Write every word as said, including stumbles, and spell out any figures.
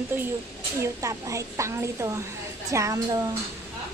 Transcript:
都要要搭喺等呢度站咯。